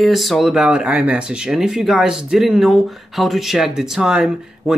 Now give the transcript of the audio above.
Is all about iMessage, and if you guys didn't know how to check the time when